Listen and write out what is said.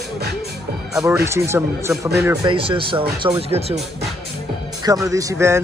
I've already seen some familiar faces, so it's always good to come to these events.